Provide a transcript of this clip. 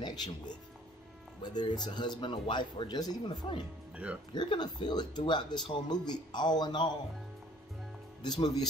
Connection with, whether it's a husband, a wife, or just even a friend. Yeah. You're going to feel it throughout this whole movie. All in all, this movie is